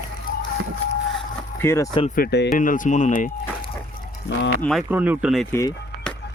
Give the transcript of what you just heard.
Ferrous sulphate आहे, minerals म्हणून आहे, मायक्रोन्यूटन आहेत हे.